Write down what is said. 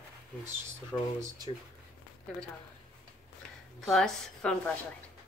It's just a roll with a tube. Paper towel. Plus phone flashlight.